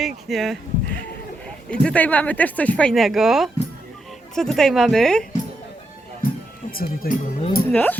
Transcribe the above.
Pięknie. I tutaj mamy też coś fajnego. Co tutaj mamy? Co tutaj mamy? No.